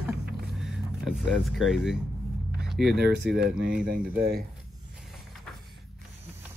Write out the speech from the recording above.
That's crazy. You'd never see that in anything today.